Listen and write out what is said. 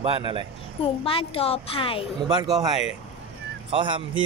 บ้านอะไร หมู่บ้านกอไผ่ หมู่บ้านกอไผ่เขาทำที่